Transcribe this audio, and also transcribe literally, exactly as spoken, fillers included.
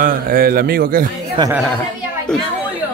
El amigo que era.